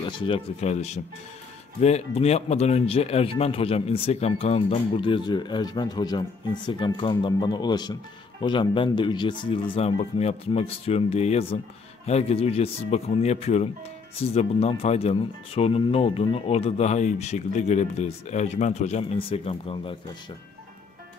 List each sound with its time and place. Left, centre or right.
0.0 s speech: left